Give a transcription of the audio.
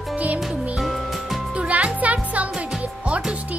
Came to mean to ransack somebody or to steal.